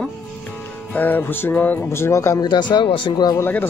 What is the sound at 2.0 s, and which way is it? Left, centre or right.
Speech, left.